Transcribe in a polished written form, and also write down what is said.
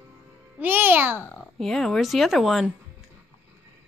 Real. Yeah, where's the other one?